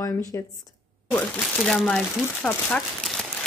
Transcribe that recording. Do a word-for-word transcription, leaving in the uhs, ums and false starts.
Freue mich jetzt. Oh, es ist wieder mal gut verpackt.